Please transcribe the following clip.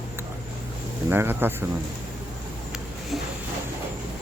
옛날 같아서는.